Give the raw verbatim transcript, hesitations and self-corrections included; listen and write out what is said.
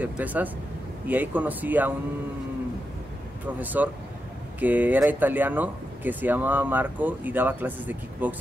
De pesas y ahí conocí a un profesor que era italiano, que se llamaba Marco y daba clases de kickboxing.